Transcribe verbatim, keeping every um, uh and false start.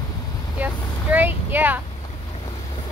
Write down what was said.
Yes, straight, yeah.